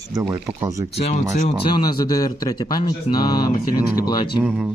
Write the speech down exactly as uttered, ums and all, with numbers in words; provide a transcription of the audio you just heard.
Давай, показуй, як ти знімаєш Це, це, це у нас D D R три пам'ять на материнській платі. Угу.